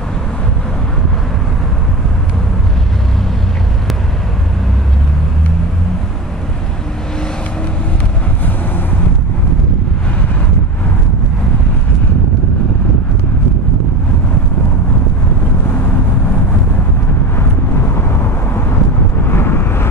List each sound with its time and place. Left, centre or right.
17.9 s vehicle: left